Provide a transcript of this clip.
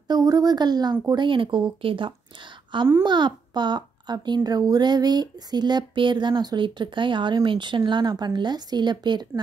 இந்த உறவுகள்லாம் கூட எனக்கு ஓகே தான். அம்மா அப்பா அப்படின்ற உறவே சில பேர் தான் நான் சொல்லிகிட்ருக்கேன், யாரையும் மென்ஷன்லாம் நான் பண்ணல. சில பேர்.